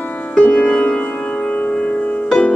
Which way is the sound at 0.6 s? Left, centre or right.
Left.